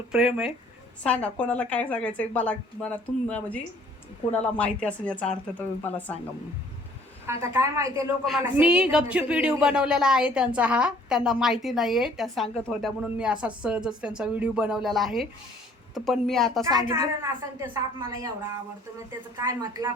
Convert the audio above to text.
प्रेम आहे. सांगा कोणाला काय सांगायचं आहे मला. मला म्हणजे कोणाला माहिती असेल याचा अर्थ तर मला सांगा म्हणून. आता काय माहिती लोक मला. मी गपचूप व्हिडिओ बनवलेला आहे त्यांचा हा, त्यांना माहिती नाही आहे, त्या सांगत होत्या म्हणून मी असा सहजच त्यांचा व्हिडिओ बनवलेला आहे. तर पण मी आता सांगितलं. काय कारण असेल ते साप मला एवढा आवडतो, मग त्याचं काय मतलब?